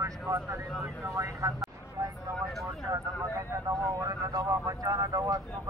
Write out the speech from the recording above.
دوائی مورچه، د مګکه دوا، ورله دوا، بچانه دوا.